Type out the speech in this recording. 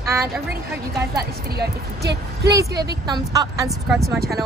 And I really hope you guys liked this video. If you did, please give it a big thumbs up and subscribe to my channel.